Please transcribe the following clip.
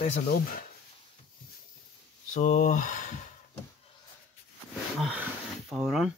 Tayo sa loob. So, power on.